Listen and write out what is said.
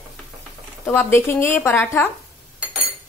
तो आप देखेंगे ये पराठा।